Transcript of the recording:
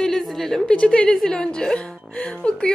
Peçeteyle silelim. Peçeteyle sil önce. Akıyor.